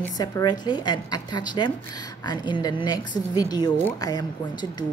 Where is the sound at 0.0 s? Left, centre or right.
Centre.